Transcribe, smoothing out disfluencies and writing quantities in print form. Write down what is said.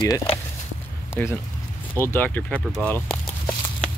It. There's an old Dr. Pepper bottle.